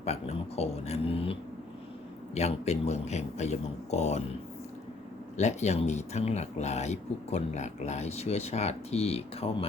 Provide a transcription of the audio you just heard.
ปากน้ำโพนั้น ยังเป็นเมืองแห่งพญามังกร และยังมีทั้งหลากหลายผู้คนหลากหลายเชื้อชาติที่เข้ามา